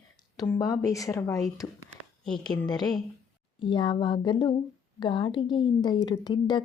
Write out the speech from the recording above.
ತುಂಬ ಬೇಸರವಾಯಿತು. ಏಕೆಂದರೆ ಯಾವಾಗಲೂ ಗಾಡಿಗೆಯಿಂದ ಇರುತ್ತಿದ್ದ.